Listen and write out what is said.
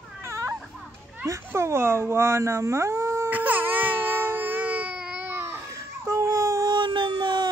Kawawa naman. Kawawa naman.